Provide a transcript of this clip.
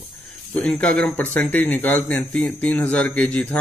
तो इनका अगर हम परसेंटेज निकालते हैं, 3000 kg था।